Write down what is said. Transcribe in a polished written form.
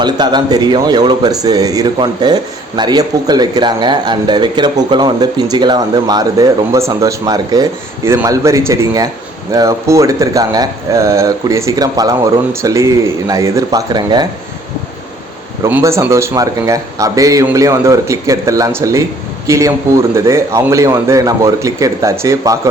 பழுத்தாதான் தெரியும் எவ்வளோ பெருசு இருக்கும்ன்ட்டு. நிறைய பூக்கள் வைக்கிறாங்க. அண்ட் வைக்கிற பூக்களும் வந்து பிஞ்சுகளாக வந்து மாறுது. ரொம்ப சந்தோஷமாக இருக்குது. இது மல்பரி செடிங்க. பூ எடுத்திருக்காங்க. கூடிய சீக்கிரம் பழம் வரும்னு சொல்லி நான் எதிர்பார்க்குறேங்க. ரொம்ப சந்தோஷமாக இருக்குங்க. அப்படியே இவங்களையும் வந்து ஒரு கிளிக் எடுத்துடலான்னு சொல்லி கீழேயும் பூ இருந்தது, அவங்களையும் வந்து நம்ம ஒரு கிளிக் எடுத்தாச்சு. பார்க்க.